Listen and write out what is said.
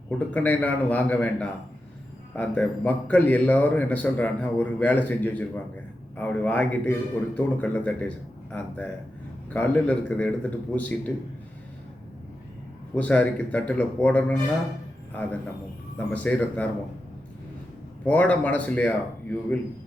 கொடுக்கணே நான் வாங்க வேண்டாம். அந்த மக்கள் எல்லோரும் என்ன சொல்கிறாங்கன்னா, ஒரு வேலை செஞ்சு வச்சுருப்பாங்க. அப்படி வாங்கிட்டு ஒரு தூணு கல்லை தட்டி வச்சு அந்த கல்லில் இருக்கிறத எடுத்துகிட்டு பூசிட்டு பூசாரிக்கு தட்டில் போடணும்னா அதை நம்ம செய்கிற தர்மம். போட மனசு இல்லையா, you will.